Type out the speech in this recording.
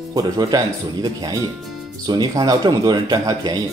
或者说占索尼的便宜。索尼看到这么多人占他便宜，